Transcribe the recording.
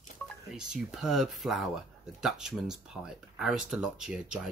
A superb flower, the Dutchman's pipe, Aristolochia